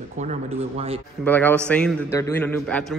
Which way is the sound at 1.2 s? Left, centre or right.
Centre.